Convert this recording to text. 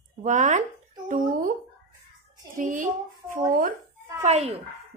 1, 2, 3, 4, 5.